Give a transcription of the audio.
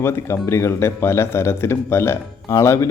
നിരവധി കമ്പനികളുടെ പല തരത്തിലും പല അളവിലും.